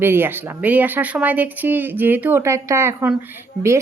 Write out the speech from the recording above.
বেরিয়ে আসলাম। বেরিয়ে আসার সময় দেখছি যেহেতু ওটা একটা এখন বেশ।